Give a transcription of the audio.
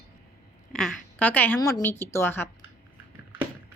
อ่ะกอไก่ทั้งหมดมีกี่ตัวครับ